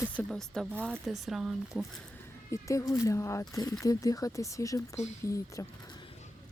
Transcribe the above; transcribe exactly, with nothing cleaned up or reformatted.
Себе вставати зранку, йти гуляти, йти дихати свіжим повітрям.